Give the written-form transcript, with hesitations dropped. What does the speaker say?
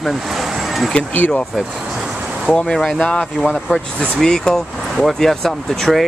You can eat off it. Call me right now if you want to purchase this vehicle or if you have something to trade.